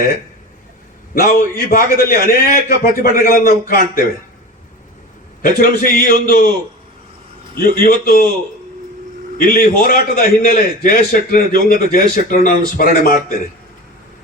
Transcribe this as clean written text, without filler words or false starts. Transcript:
ನಾವು ಈ ಭಾಗದಲ್ಲಿ ಅನೇಕ ಪ್ರತಿಭಟನೆಗಳನ್ನು ನಾವು ಕಾಣ್ತೇವೆ. ಹೆಚ್ಚಿನ ಅಂಶ ಈ ಒಂದು ಇವತ್ತು ಇಲ್ಲಿ ಹೋರಾಟದ ಹಿನ್ನೆಲೆ ಜಯಶೆಟ್ಟರ್, ದಿವಂಗತ ಜಯಶೆಟ್ಟರನ್ನು ನಾನು ಸ್ಮರಣೆ ಮಾಡ್ತೇನೆ.